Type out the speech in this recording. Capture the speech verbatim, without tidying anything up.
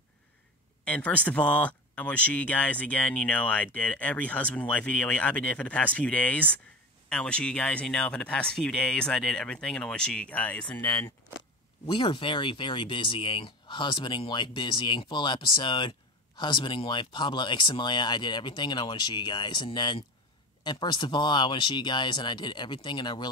And first of all, I want to show you guys again, you know, I did every husband-wife video I've been doing for the past few days. I want to show you guys, you know, for the past few days, I did everything, and I want to show you guys. And then, we are very, very busying. Husband and wife busying, full episode, husband and wife, Pablo X Amelia, I did everything, and I want to show you guys. And then, and first of all, I want to show you guys, and I did everything, and I really